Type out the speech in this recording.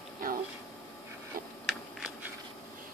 No.